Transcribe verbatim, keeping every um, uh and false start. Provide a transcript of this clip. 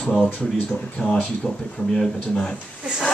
Twelve, Trudy's got the car, she's got Bikram Yoga tonight.